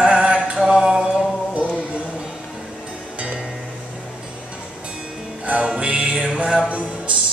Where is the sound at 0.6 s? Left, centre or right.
Centre.